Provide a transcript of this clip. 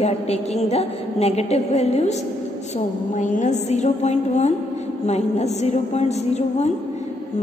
Are taking the negative values, so minus 0.1, minus 0.01.